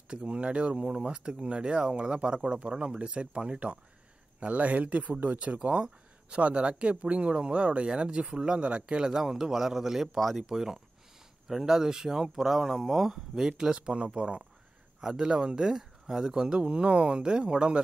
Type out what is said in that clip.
முன்னாடியே ஒரு 3 மாதத்துக்கு முன்னாடியே அவங்கள தான் பறக்க விட போகிறோம் நம்ம டிசைட் பண்ணிட்டோம். நல்லா ஹெல்த்தி ஃபுட்டு வச்சுருக்கோம். ஸோ அந்த ரெக்கையை பிடுங்கி விடும் போது அதோட எனர்ஜி ஃபுல்லாக அந்த ரெக்கையில் தான் வந்து வளர்கிறதுலேயே பாதி போயிடும். ரெண்டாவது விஷயம், புறாவை நம்ம வெயிட்லெஸ் பண்ண போகிறோம். அதில் வந்து அதுக்கு வந்து இன்னும் வந்து உடம்புல.